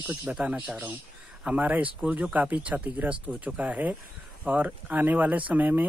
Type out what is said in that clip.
कुछ बताना चाह रहा हूँ। हमारा स्कूल जो काफ़ी क्षतिग्रस्त हो चुका है और आने वाले समय में।